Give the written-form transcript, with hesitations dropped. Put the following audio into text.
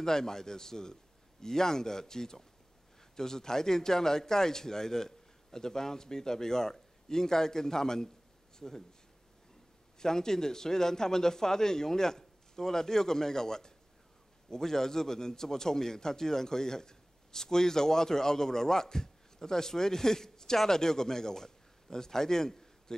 在买的是一样的机种，就是台电将来盖起来的 Advanced BWR 应该跟他们是很相近的。虽然他们的发电容量多了6个 megawatt，我不晓得日本人这么聪明，他居然可以 squeeze the water out of the rock，他在水里加了6个 megawatt，但是台电。